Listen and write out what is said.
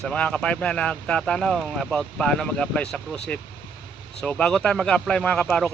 Sa mga ka-5 na nagtatanong about paano mag-apply sa cruise ship. So bago tayo mag-apply, mga kaparo,